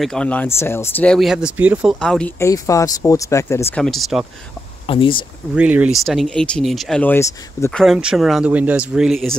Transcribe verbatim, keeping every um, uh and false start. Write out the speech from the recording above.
Online Sales. Today we have this beautiful Audi A five Sportback that is coming to stock on these really, really stunning eighteen inch alloys with the chrome trim around the windows. Really is